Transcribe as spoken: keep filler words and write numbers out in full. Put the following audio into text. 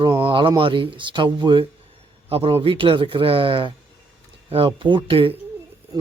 அப்புறம் அலமாரி, ஸ்டவ்வு, அப்புறம் வீட்டில் இருக்கிற பூட்டு.